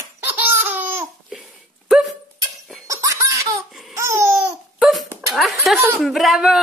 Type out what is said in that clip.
Puf. Puf. Bravo.